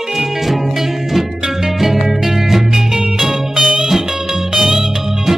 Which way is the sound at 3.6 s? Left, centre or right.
Centre.